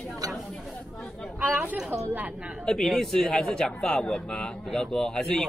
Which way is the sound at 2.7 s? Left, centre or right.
Centre.